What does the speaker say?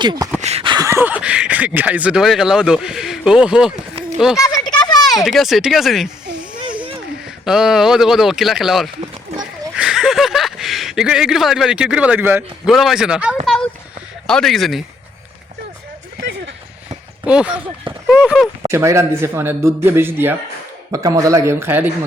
Guys, ছোট ভাই খেলাও তো। ও হো, ও। ঠিক আছে, ঠিক আছে নি? ও, দেখো, দেখো, কিলা খেলা ওর। এগুলো ফালাই দিবা, এগুলো ফালাই দিবা। গরম আইছে না? আউট হয়ে গেছে নি? ও, সেমাই রান্ধিছে, মানে দুধ দিয়া বেশি দিয়া, বাক্কা মজা লাগে, এখন খাইয়া দেখি।